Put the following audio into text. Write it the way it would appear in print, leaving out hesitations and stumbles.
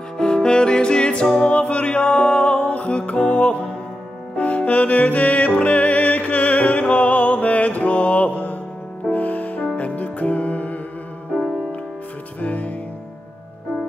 Er is iets over jou gekomen en het deed breken al mijn dromen en de kleur verdween.